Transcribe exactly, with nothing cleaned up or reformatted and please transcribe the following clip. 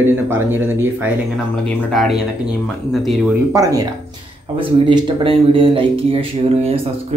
തന്നെ പറഞ്ഞിരുന്നുണ്ട്. ഈ ഫയൽ എങ്ങനെ നമ്മൾ ഗെയിമിലോട്ട് ആഡ് ചെയ്യാനൊക്കെ ഞാൻ ഇന്നത്തെ ഒരു വീഡിയോയിൽ പറഞ്ഞുതരാം. അപ്പോൾ വീഡിയോ ഇഷ്ടപ്പെടാൻ വീഡിയോ ലൈക്ക് ചെയ്യുക, ഷെയർ ചെയ്യുക, സബ്സ്ക്രൈബ്.